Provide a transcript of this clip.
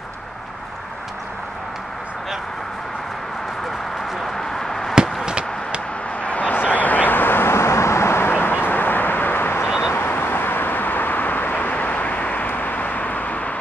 Yeah. Oh, sorry, you're right. It's over.